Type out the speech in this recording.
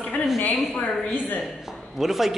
Give it a name for a reason. What if I